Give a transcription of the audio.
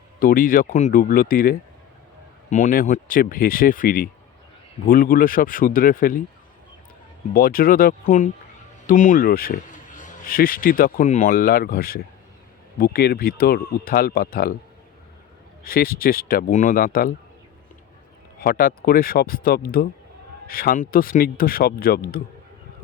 তরী যখন ডুবল তীরে, মনে হচ্ছে ভেসে ফিরি, ভুলগুলো সব শুধরে ফেলি। বজ্র তখন তুমুল রোষে, সৃষ্টি তখন মল্লার ঘষে, বুকের ভিতর উথাল পাথাল, শেষ চেষ্টা বুনো দাঁতাল। হঠাৎ করে সব স্তব্ধ, শান্ত স্নিগ্ধ সব জব্দ।